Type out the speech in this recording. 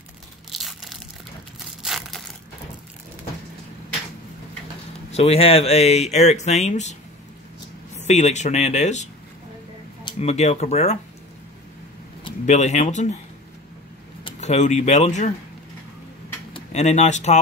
So we have a Eric Thames, Felix Hernandez, Miguel Cabrera, Billy Hamilton, Cody Bellinger, and a nice top.